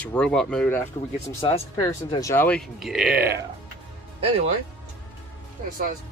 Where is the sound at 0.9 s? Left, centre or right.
Left; by 3.1 s centre.